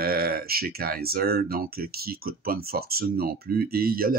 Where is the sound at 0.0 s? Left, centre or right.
Right.